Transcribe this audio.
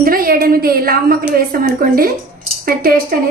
ఇందులో 7-8 లవంగ మొక్కలు వేసామనుకోండి, మరి టేస్ట్ అనేది.